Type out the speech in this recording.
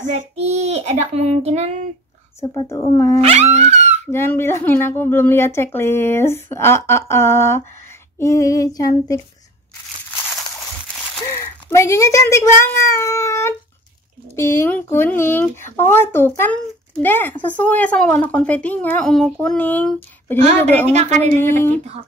Berarti ada kemungkinan sepatu Umay. Jangan bilangin aku belum lihat checklist. Ih, cantik. Bajunya cantik banget. Pink, kuning. Oh, tuh kan deh sesuai sama warna konfetinya, ungu kuning. Bajunya juga ungu kuning.